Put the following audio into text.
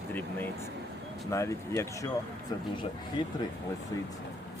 Дрібниць, навіть якщо це дуже хитрі лисиці.